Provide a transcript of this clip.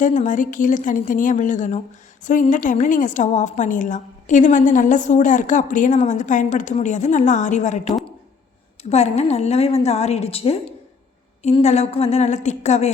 இந்த மாதிரி கீழே தனித்தனியாக விழுகணும். ஸோ இந்த டைமில் நீங்கள் ஸ்டவ் ஆஃப் பண்ணிடலாம். இது வந்து நல்லா சூடாக இருக்குது, அப்படியே நம்ம வந்து பயன்படுத்த முடியாது. நல்லா ஆறி வரட்டும். பாருங்கள், நல்லாவே வந்து ஆறிடுச்சு. இந்த அளவுக்கு வந்து நல்லா திக்காகவே.